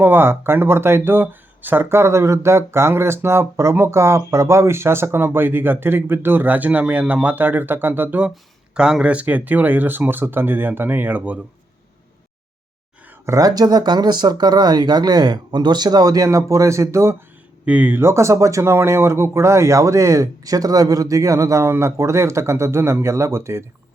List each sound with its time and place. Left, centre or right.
0.0 s speech: right
8.7 s speech: centre
13.2 s speech: right
17.7 s speech: right